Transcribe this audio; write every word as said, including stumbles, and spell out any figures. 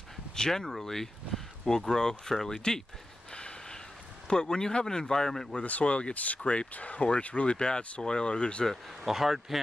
Generally will grow fairly deep. But when you have an environment where the soil gets scraped, or it's really bad soil, or there's a, a hard pan